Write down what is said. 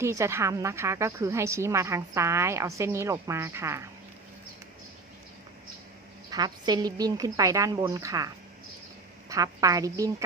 ที่จะทำนะคะก็คือให้ชี้มาทางซ้าย เอาเส้นนี้หลบมาค่ะ พับเส้นริบบิ้นขึ้นไปด้านบนค่ะ พับปลายริบบิ้น